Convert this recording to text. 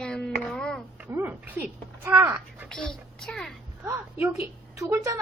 뭐. 응, 피차. 피차. 헉, 여기 두 글자.